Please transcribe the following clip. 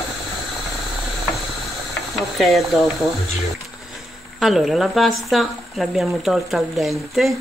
Ok, a dopo. Allora, la pasta l'abbiamo tolta al dente.